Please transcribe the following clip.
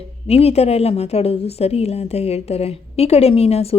ನೀವು ಈ ಥರ ಎಲ್ಲ ಮಾತಾಡೋದು ಸರಿ ಇಲ್ಲ ಅಂತ ಹೇಳ್ತಾರೆ. ಈ ಕಡೆ ಮೀನಾ.